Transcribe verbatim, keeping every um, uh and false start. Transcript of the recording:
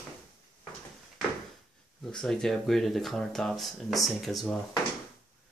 Looks like they upgraded the countertops and the sink as well.